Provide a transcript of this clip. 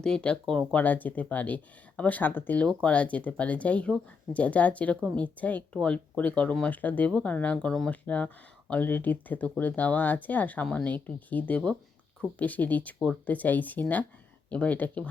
এটা করা যেতে পারে, আবার সাদা তেলেও করা যেতে পারে। যাই হোক, যার যেরকম ইচ্ছা। একটু অল্প করে গরম মশলা দেবো, কেননা গরম মশলা অলরেডি থেতো করে দেওয়া আছে। আর সামান্য একটু ঘি দেবো, খুব বেশি রিচ করতে চাইছি না। এবার এটাকে।